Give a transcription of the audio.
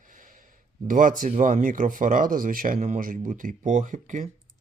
22 мікрофарада, звичайно, можуть бути і похибки.